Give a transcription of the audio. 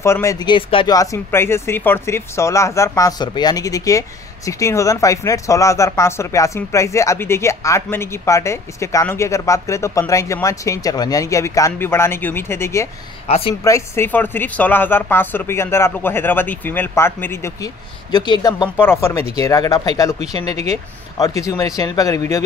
Offer में देखिए इसका जो आस्किंग प्राइस है सिर्फ और सिर्फ 16,500 रुपये, यानी कि देखिए 16,500, 16,500 रुपये आस्किंग प्राइस है। अभी देखिए 8 महीने की पार्ट है। इसके कानों की अगर बात करें तो 15 इंच लंबा, 6 इंच चकलन, यानी कि अभी कान भी बढ़ाने की उम्मीद है। देखिए आस्किंग प्राइस सिर्फ और सिर्फ 16,500 रुपये के अंदर आप लोग को हैदराबादी फीमेल पार्ट मेरी देखिए, जो कि एकदम बम्पर ऑफर में देखिए। एर्रागड्डा भाई का लोकेशन है देखिए। और किसी को मेरे चैनल पर अगर वीडियो भी।